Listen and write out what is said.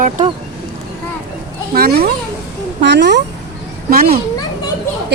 Auto. ಮಾನು, ಮಾನು, ಮಾನು.